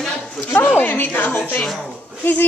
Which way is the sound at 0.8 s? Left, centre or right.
Left.